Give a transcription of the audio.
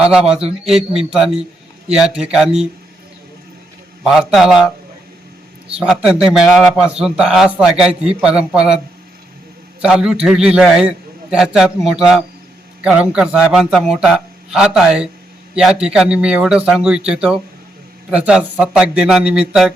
12 वाजून 1 मिनिटांनी या ठिकाणी भारताला स्वातंत्र्य मिळाल्यापासून तर आज तागायत ही परंपरा चालू ठेवलेली आहे. त्याच्यात मोठा कळमकर साहेबांचा मोठा हात आहे. या ठिकाणी मी एवढं सांगू इच्छितो, प्रजासत्ताक दिनानिमित्त.